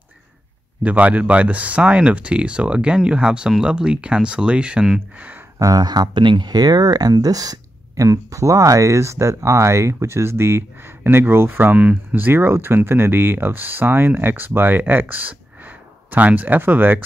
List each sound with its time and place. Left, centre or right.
0.8 s speech: right
5.6 s speech: right
11.6 s speech: right
12.3 s speech: right